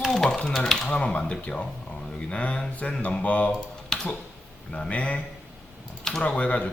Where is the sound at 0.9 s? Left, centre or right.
Left.